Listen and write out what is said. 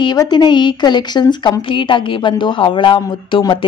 ಇವತ್ತಿನ ಈ collections complete ಆಗಿ ಬಂದು ಹವಳ, ಮುತ್ತು ಮತ್ತೆ